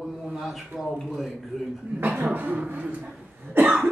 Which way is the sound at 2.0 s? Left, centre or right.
Right.